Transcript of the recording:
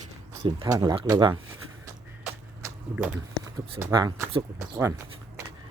เส้นทางหลักระหว่าง อุดรกับสว่างกับสกลนคร